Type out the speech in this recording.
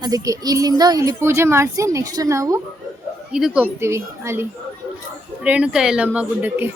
ಅದಕ್ಕೆ ಇಲ್ಲಿಂದ ಇಲ್ಲಿ ಪೂಜೆ ಮಾಡಿಸಿ ನೆಕ್ಸ್ಟ್ ನಾವು ಇದಕ್ಕೆ ಹೋಗ್ತೀವಿ, ಅಲ್ಲಿ ರೇಣುಕಾ ಯಲ್ಲಮ್ಮ ಗುಡ್ಡಕ್ಕೆ.